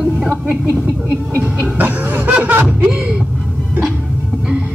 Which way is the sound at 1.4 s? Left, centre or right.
Right.